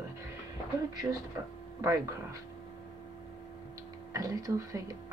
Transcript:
Not just Minecraft. A little thing.